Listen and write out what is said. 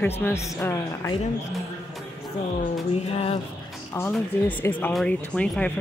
Christmas items. So we have all of this is already 25%